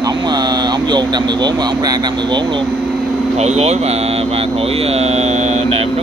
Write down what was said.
Ông vô 114 và ông ra 114 luôn. Thổi gối và thổi nệm.